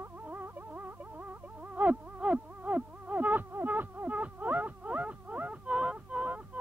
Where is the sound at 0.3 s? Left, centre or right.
Right.